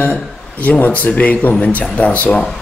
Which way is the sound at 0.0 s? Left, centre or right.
Left.